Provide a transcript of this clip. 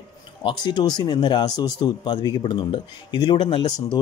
Oxytocin എന്ന രാസവസ്തു ഉത്പാദിപ്പിക്കപ്പെടുന്നുണ്ട്. ഇതിലൂടെ നല്ല സന്തോഷം.